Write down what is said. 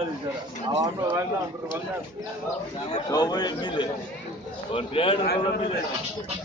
সবাই মিলে। মিলে না।